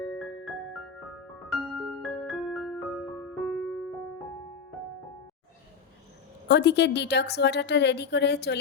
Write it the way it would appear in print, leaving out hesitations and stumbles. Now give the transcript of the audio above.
ওদিকে detox ওয়াটারটা ready করে চলে।